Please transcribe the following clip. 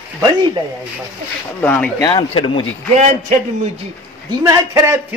ڀڃي لايائين مان. هل هاڻي جان ڇڏ منهنجي. جان ڇڏ منهنجي، دماغ خراب ٿيو.